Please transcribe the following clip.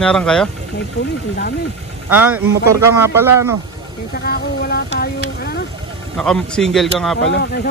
Naran kayo? May pulis, ang dami. Ah, motor ka nga pala, ano? Kaysa ka ako wala tayo, ano? Naka-single ka nga pala. Oo, kaysa.